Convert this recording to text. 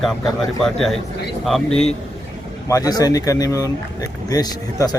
काम करणारी पार्टी आहे. आम्ही माजी सैनिकांनी मिळून एक देश हितासाठी.